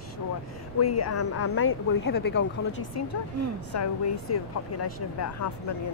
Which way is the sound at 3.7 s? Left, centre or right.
Left.